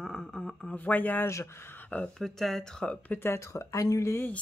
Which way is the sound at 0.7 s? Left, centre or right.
Left.